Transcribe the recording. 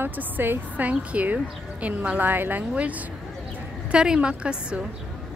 How to say thank you in Malay language? Terima kasih.